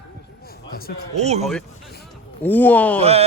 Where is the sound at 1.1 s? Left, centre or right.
Right.